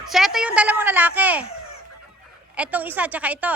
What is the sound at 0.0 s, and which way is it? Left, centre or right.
A woman's voice, centre.